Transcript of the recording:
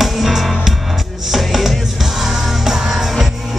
Just saying it's fine by me.